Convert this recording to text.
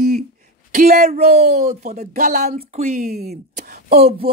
Clear road for the gallant queen. Oh.